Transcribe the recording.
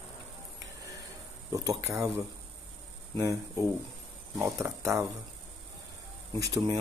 Eu tocava, né, ou maltratava um instrumento.